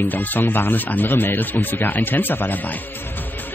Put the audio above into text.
Dong Song waren es andere Mädels und sogar ein Tänzer war dabei.